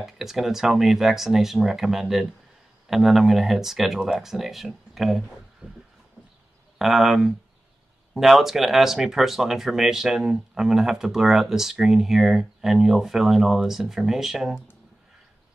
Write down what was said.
It's going to tell me vaccination recommended, and then I'm going to hit schedule vaccination, okay? Now it's going to ask me personal information. I'm going to have to blur out this screen here, and you'll fill in all this information.